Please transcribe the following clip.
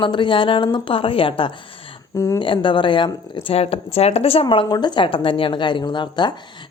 മന്ത്രി ഞാനാണെന്ന് പറയാട്ടാ. എന്താ പറയുക, ചേട്ടന്റെ ശമ്പളം കൊണ്ട് ചേട്ടൻ തന്നെയാണ് കാര്യങ്ങൾ നടത്തുക.